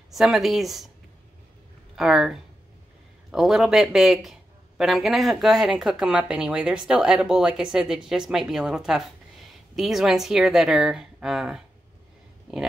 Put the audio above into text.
Some of these are a little bit big, but I'm going to go ahead and cook them up anyway. They're still edible. Like I said, they just might be a little tough. These ones here that are,